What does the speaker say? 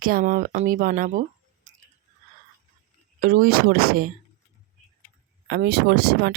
আমি বানাবো রুই সর্ষে। আমি সর্ষে বাটা।